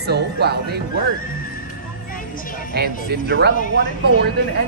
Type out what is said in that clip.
While they work. And Cinderella wanted more than